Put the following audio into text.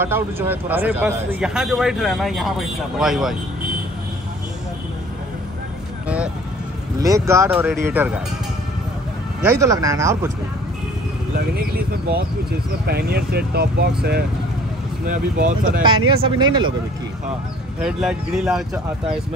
Cutout जो है थोड़ा सा ज़्यादा अरे बस है। यहाँ जो बैठ रहा है ना, यहाँ बैठना पड़ेगा। वही वही लेग गार्ड और रेडिएटर गार्ड, यही तो लगना है ना, और कुछ भी लगने के लिए इसमें बहुत कुछ है। इसमें panier set, top box है, इसमें अभी बहुत सारा है। पैनियर्स अभी नहीं ना लोगे विक्की? हाँ, हेडलाइट ग्रिल आता है इसमें।